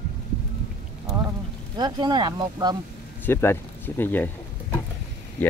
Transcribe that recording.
Rớt xuống nó nằm một đùm. Xếp lại, xếp đi về. Về.